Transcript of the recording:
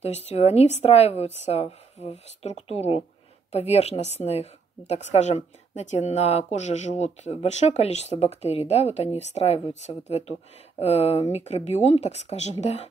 То есть они встраиваются в структуру поверхностных, так скажем, знаете, на коже живут большое количество бактерий, да, вот они встраиваются вот в эту микробиом, так скажем, да.